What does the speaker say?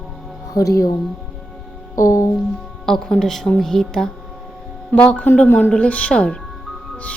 হরি ওম। ওম অখণ্ড সংহিতা বা অখণ্ড মণ্ডলেশ্বর।